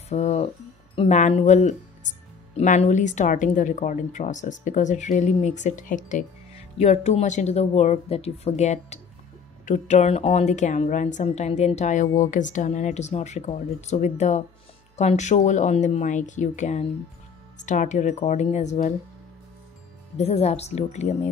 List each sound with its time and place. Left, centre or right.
0.1 s speech: left
20.2 s speech: left